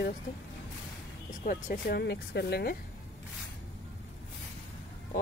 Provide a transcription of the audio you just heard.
दोस्तों, इसको अच्छे से हम मिक्स कर लेंगे।